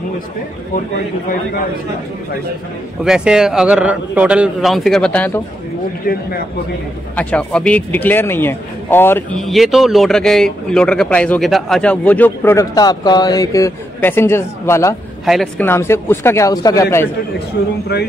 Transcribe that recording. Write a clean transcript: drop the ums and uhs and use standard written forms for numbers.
हूँ इस पे 4.25 का इसका प्राइस है। वैसे अगर total round figure बताएं तो? वो डिटेल मैं आपको अभी नहीं। अच्छा, अभी डिक्लेयर नहीं है। और ये तो लोडर का प्राइस हो गया था। अच्छा, वो जो प्रोडक्ट था आपका एक पैसेंजर्स वाला हाइलक्स के नाम से, उसका क्या प्राइस है? Ex showroom price.